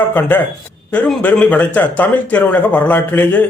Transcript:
கண்ட பெரும் பெருமை படைத்த தமிழ் திரையுலக வரலாற்றிலேயே.